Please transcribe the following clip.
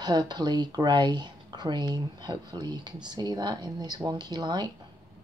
Purpley grey cream. Hopefully you can see that in this wonky light.